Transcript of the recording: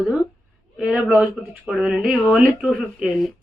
వేరే బ్లౌజ్ కుట్టించుకోవడమేనండి. ఇవి ఓన్లీ 250 అండి.